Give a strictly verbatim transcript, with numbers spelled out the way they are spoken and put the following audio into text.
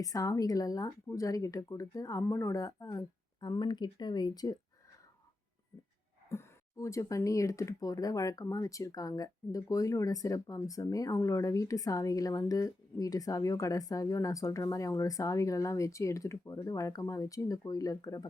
சாவிகளெல்லாம் பூஜாரி கிட்ட கொடுத்து அம்மனோட அம்மன் கிட்ட வச்சு பூஜை பண்ணி எடுத்துகிட்டு போகிறத வழக்கமாக வச்சுருக்காங்க. இந்த கோயிலோட சிறப்பு அம்சமே அவங்களோட வீட்டு சாவிகளை வந்து, வீட்டு சாவியோ கடை சாவியோ நான் சொல்கிற மாதிரி அவங்களோட சாவிகளெல்லாம் வச்சு எடுத்துகிட்டு போகிறது வழக்கமாக வச்சு இந்த கோயிலில் இருக்கிற.